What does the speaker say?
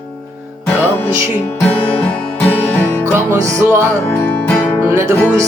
Роблячи комусь зло, не дивуйся.